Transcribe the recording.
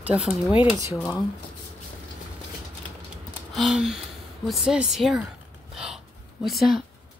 Definitely waited too long. What's this here? What's that?